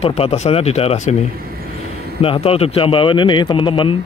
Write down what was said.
Perbatasannya di daerah sini. Nah, tol Jogja Mbawen ini teman-teman